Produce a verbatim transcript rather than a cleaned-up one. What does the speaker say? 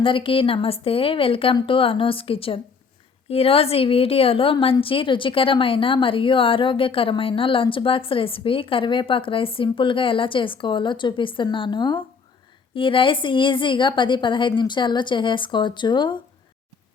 అందరికీ నమస్తే. Welcome to Anu's kitchen. ఈరోజు ఈ వీడియోలో మంచి రుచికరమైన మరియు ఆరోగ్యకరమైన lunch box recipe కరివేపాకు రైస్ సింపుల్గా ఎలా చేసుకోవాలో చూపిస్తున్నాను. ఈ రైస్ ఈజీగా పది పదహైదు నిమిషాల్లో చేసేసుకోవచ్చు.